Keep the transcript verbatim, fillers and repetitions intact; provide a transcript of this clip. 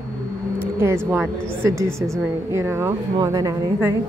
is what seduces me, you know, more than anything.